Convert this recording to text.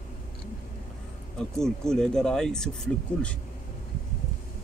كول كول، هذا راه يسف لك كلشي.